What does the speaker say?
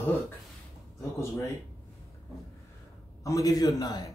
Hook. The hook was great. I'm gonna give you a 9.